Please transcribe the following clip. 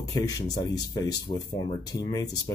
That he's faced with former teammates, especially.